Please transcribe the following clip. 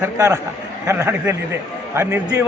ಸರ್ಕಾರ ಕರ್ನಾಟಕದಲ್ಲಿದೆ. ಆ ನಿರ್ಜೀವ.